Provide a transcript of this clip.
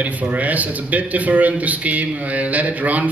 34S. It's a bit different, the scheme. I let it run.